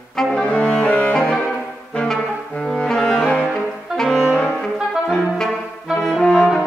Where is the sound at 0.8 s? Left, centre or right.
Left.